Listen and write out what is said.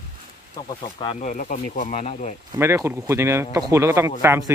ต้องประสบการณ์ด้วยแล้วก็มีความมานะด้วย ไม่ได้ขุดขุดอย่างเดียวต้องขุดแล้วก็ต้องตามสืบ